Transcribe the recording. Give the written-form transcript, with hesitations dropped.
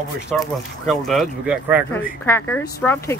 We start with a couple duds. We got crackers. Crackers. Rob takes.